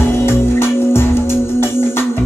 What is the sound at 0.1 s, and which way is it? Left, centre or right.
Music, left.